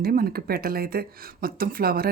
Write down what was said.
మనకి పెటల్ అయితే మొత్తం ఫ్లవర్.